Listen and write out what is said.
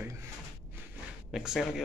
Next thing I get.